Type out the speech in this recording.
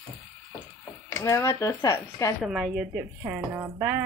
Remember to subscribe to my YouTube channel. Bye.